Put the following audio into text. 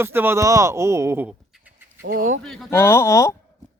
없을 때마다 오. 어? 어? 어?